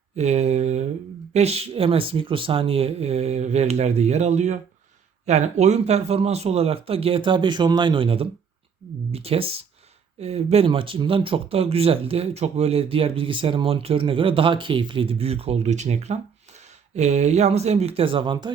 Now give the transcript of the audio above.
5 ms mikrosaniye verilerde yer alıyor. Yani oyun performansı olarak da GTA 5 Online oynadım bir kez. Benim açımdan çok da güzeldi. Çok böyle diğer bilgisayarın monitörüne göre daha keyifliydi büyük olduğu için ekran. Yalnız en büyük dezavantaj